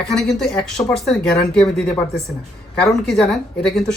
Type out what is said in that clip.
এখানে কিন্তু 100% গ্যারান্টি আমি দিতে পারতেছি না, কারণ কি জানেন, এটা কিন্তু